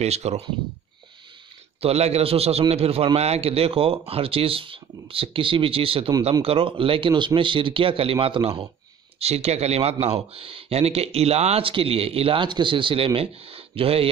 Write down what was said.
पेश करो। तो अल्लाह के रसूल सल्लल्लाहु अलैहि वसल्लम ने फिर फरमाया कि देखो, हर चीज़ से, किसी भी चीज़ से तुम दम करो, लेकिन उसमें शिरकिया कलिमात ना हो, शिरकिया कलिमात ना हो। यानी कि इलाज के लिए, इलाज के सिलसिले में जो है।